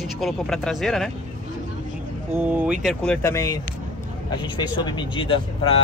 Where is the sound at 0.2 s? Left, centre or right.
Centre.